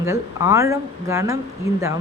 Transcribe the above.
ஆழம், கனம் இந்த.